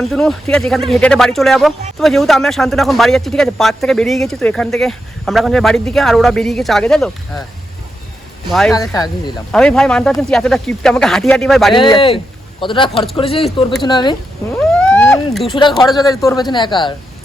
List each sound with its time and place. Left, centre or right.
0.0 s a man's voice: centre
8.7 s a man's voice: centre
11.7 s speech: centre
14.8 s a sound: centre
15.7 s a man's voice: centre
16.0 s speech: centre